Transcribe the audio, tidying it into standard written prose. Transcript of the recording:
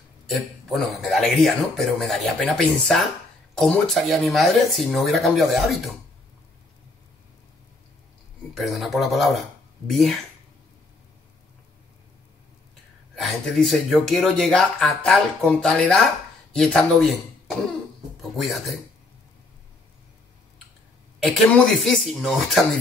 Bueno, me da alegría, ¿no? Pero me daría pena pensar cómo estaría mi madre si no hubiera cambiado de hábito. Perdona por la palabra, vieja. La gente dice, yo quiero llegar a tal con tal edad y estando bien. Pues cuídate. Es que es muy difícil. No es tan difícil.